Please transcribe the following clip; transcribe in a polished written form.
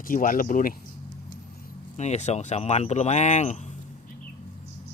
กี่วันแล้วบ่รู้นี่ นี่2-3 วันพุ่นละมั้ง